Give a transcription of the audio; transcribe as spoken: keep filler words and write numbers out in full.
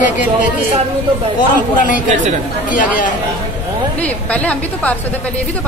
Gate पे कि quorum पूरा नहीं कर किया गया है। नहीं, पहले हम भी तो पार्षद है, पहले ये भी तो।